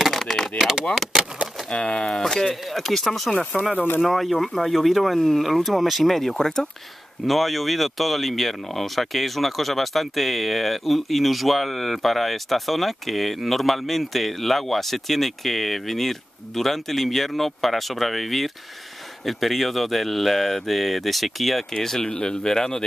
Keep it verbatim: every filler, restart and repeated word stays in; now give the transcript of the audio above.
De, de agua. Uh, Porque aquí estamos en una zona donde no ha, ha llovido en el último mes y medio, ¿correcto? No ha llovido todo el invierno, o sea que es una cosa bastante eh, inusual para esta zona, que normalmente el agua se tiene que venir durante el invierno para sobrevivir el periodo del, de, de sequía, que es el, el verano de.